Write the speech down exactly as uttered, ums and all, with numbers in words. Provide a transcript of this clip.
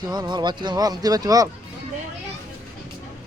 ভাল ভাল বাচ্চা ভাল, বাচ্চা ভাল।